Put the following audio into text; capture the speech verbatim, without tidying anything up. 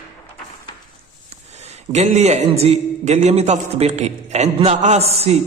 قال لي عندي، قال لي مثال تطبيقي، عندنا A C.